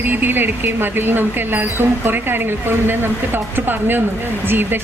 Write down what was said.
രീതിയിൽ എടുക്കുകയും അതിൽ നമുക്ക് എല്ലാവർക്കും കുറേ കാര്യങ്ങൾ ഇപ്പോൾ ഇന്ന് നമുക്ക് ഡോക്ടർ പറഞ്ഞു തന്നു ജീവിത.